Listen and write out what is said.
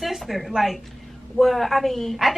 Sister, like, well, I mean, I